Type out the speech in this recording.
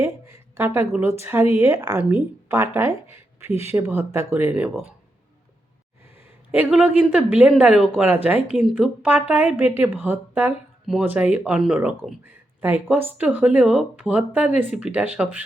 কাঁটাগুলো ছাড়িয়ে আমি পাটায় ফিশে ভর্তা করে নেব। এগুলো কিন্তু ব্লেন্ডারেও করা যায়, কিন্তু পাটায় বেটে ভর্তার মজাই অন্যরকম। তাই কষ্ট হলেও ভর্তার রেসিপিটা সব।